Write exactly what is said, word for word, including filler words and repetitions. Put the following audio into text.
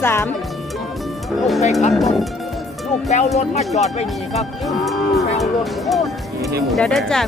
สาม ลูกไปขับรถ ลูกแปลวรถมาจอดไว้นี่ครับ แปลวรถโอ้ เดี๋ยวได้จ้ะ.